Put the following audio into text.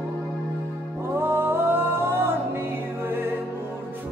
Oh, niwe.